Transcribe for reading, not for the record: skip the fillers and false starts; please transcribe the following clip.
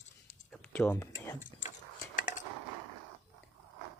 กับจอมนะครับ